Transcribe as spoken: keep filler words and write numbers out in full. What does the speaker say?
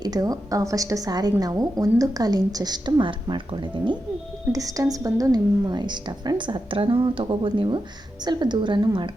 ಇದು ಫಸ್ಟು ಸ್ಯಾರಿಗೆ ನಾವು ಒಂದು ಕಾಲು ಇಂಚಷ್ಟು ಮಾರ್ಕ್ ಮಾಡ್ಕೊಂಡಿದ್ದೀನಿ. ಡಿಸ್ಟೆನ್ಸ್ ಬಂದು ನಿಮ್ಮ ಇಷ್ಟ ಫ್ರೆಂಡ್ಸ್, ಹತ್ರನೂ ತೊಗೋಬೋದು ನೀವು, ಸ್ವಲ್ಪ ದೂರನೂ.